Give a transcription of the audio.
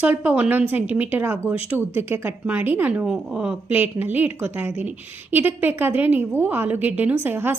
ಸ್ವಲ್ಪ ಒಂದೊಂದು ಸೆಂಟಿಮೀಟರ್ ಆಗುವಷ್ಟು ಉದ್ದಕ್ಕೆ ಕಟ್ ಮಾಡಿ ನಾನು ಪ್ಲೇಟ್ನಲ್ಲಿ ಇಟ್ಕೋತಾ ಇದ್ದೀನಿ. ಇದಕ್ಕೆ ಬೇಕಾದರೆ ನೀವು ಆಲೂಗೆಡ್ಡೆನೂ ಸಹ.